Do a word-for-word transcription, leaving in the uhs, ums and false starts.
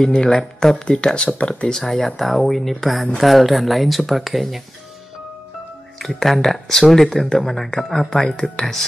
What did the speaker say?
Ini laptop, tidak seperti saya tahu ini bantal, dan lain sebagainya. Kita tidak sulit untuk menangkap apa itu Dasein.